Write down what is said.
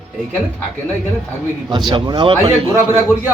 এইখানে থাকে না, এখানে থাকবে কি করে? আচ্ছা, মানে আবার ঘোরাফেরা করিয়া।